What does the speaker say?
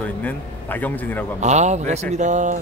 있는 나경진이라고 합니다. 아, 반갑습니다.